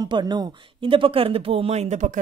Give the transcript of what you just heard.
பண்ணும். இந்த பக்கம் இருந்து போகுமா, இந்த பக்கம்.